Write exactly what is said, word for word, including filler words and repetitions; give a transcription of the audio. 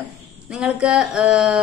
നിങ്ങൾക്ക്.